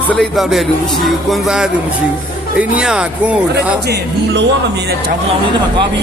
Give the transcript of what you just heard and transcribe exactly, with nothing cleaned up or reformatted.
ဆေးလိပ်သောက်တဲ့လူမရှိဘူး၊ကွမ်းစားတဲ့လူမရှိဘူး။အိန္ဒိယကကွမ်းကို အဲ့တော့ချင်းလူလုံးဝမမြင်တဲ့ချောင်ကလောင်လေးတွေမှာသွားပြီး။